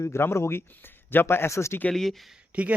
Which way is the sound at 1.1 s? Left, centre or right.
Left.